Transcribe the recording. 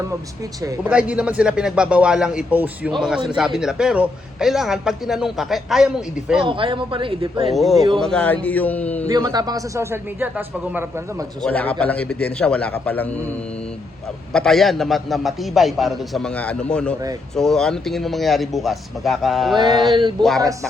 Of speech eh. Kumbaga hindi naman sila pinagbabawalang i-post yung mga sinasabi nila, pero kailangan pag tinanong ka, kaya mong i-defend. Oo, kaya mo pa rin i-defend. Oo, Hindi yung kumbaga hindi yung Hindi yung matapang ka sa social media tapos pag umarap ka na magsusorry wala ka palang ebidensya, wala ka palang batayan na matibay para dun sa mga ano mo, no? Correct. So ano tingin mo mangyayari bukas? Magkaka Well, bukas warrant na.